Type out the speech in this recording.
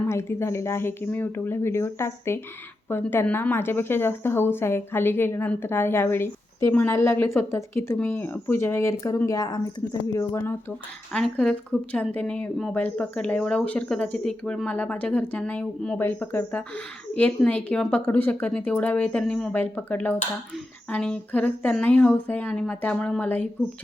माहिती झालेलं आहे की मी यूट्यूबला व्हिडिओ टाकते, पण त्यांना माझ्यापेक्षा जास्त हौस आहे. खाली गेल्यानंतर ह्यावेळी ते म्हणायला लागले स्वतःच की तुम्ही पूजा वगैरे करून घ्या, आम्ही तुमचा व्हिडिओ बनवतो. आणि खरंच खूप छान त्याने मोबाईल पकडला. एवढा उशीर कदाचित एक वेळ मला माझ्या घरच्यांनाही मोबाईल पकडता येत नाही किंवा पकडू शकत नाही, तेवढा वेळ त्यांनी मोबाईल पकडला होता. आणि खरंच त्यांनाही हौस आहे आणि मग त्यामुळे मलाही खूप.